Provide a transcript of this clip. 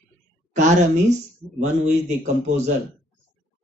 Kara means one who is the composer.